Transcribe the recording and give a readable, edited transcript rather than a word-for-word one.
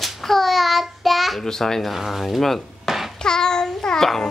こうやって。うるさいな今。タンタン。バン。